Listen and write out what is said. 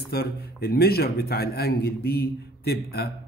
ال measure بتاع ال angle B تبقى.